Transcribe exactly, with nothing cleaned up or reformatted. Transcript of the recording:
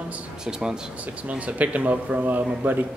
Six months. Six months. I picked him up from uh, my buddy.